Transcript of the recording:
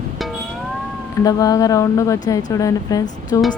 ఎంత బాగా రౌండ్గా వచ్చాయి చూడండి ఫ్రెండ్స్.